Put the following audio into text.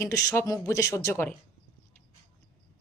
কিন্তু সব মুখ বুজে সহ্য করে।